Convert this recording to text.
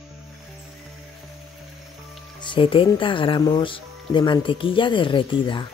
70 gramos de mantequilla derretida.